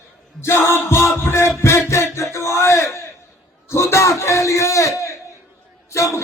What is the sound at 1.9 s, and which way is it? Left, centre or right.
Music, left.